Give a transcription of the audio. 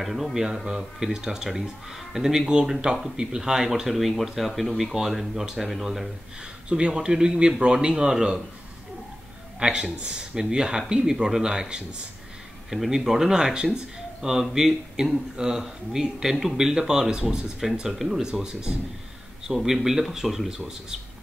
You know, we are finished our studies, and then we go out and talk to people. Hi, what you're doing? What's up? You know, we call and WhatsApp and all that. So what we are doing, we are broadening our actions. When we are happy, we broaden our actions, and when we broaden our actions, we tend to build up our resources, friend circle, no resources. So we build up our social resources.